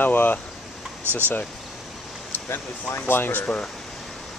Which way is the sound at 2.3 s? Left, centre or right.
Left.